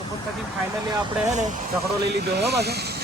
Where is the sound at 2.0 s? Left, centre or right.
Right.